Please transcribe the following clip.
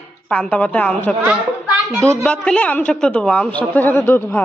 পান্তা ভাতে আমসত্ত্ব, দুধ ভাত খেলে আমসত্ত্ব দেবো, আমসত্ত্বের সাথে দুধ ভাত।